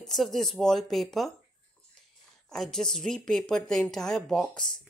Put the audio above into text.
Bits of this wallpaper, I just repapered the entire box.